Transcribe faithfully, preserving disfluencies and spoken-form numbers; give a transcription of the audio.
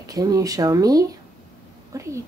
Can you show me? What are you